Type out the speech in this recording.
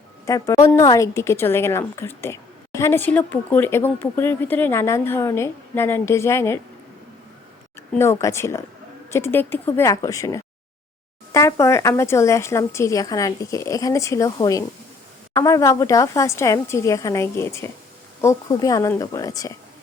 তারপর অন্য আরেক দিকে চলে গেলাম ঘুরতে। এখানে ছিল পুকুর এবং পুকুরের ভিতরে নানান ধরনের নানান ডিজাইনের নৌকা ছিল, যেটি দেখতে খুবই আকর্ষণীয়। তারপর আমরা চলে আসলাম চিড়িয়াখানার দিকে। এখানে ছিল হরিণ। আমার বাবুটা ফার্স্ট টাইম চিড়িয়াখানায় গিয়েছে, ও খুবই আনন্দ করেছে।